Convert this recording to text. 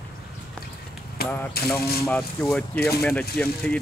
បាទក្នុងមកជួរជាងមានតែជាងធី។